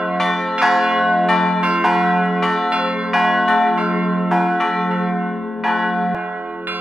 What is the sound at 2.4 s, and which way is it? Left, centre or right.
Church bell, centre.